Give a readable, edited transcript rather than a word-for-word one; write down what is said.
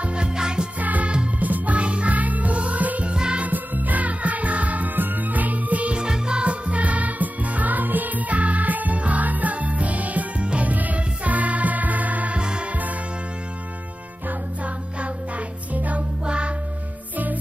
更緊張，為晚會增加快樂，興致更高漲，可變大，可縮小，奇妙上。夠壯夠大似冬瓜。笑。